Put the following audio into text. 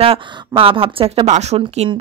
মা ভাবছে একটা বাসন কিনবে।